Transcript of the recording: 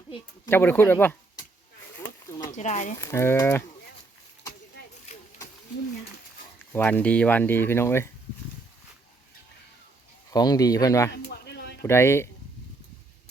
เจ้าบ่ได้ขุดไว้บ่ จะได้เลย เออ หวานดีหวานดีพี่น้องเอ้ย ของดีเพิ่นว่า ผู้ใด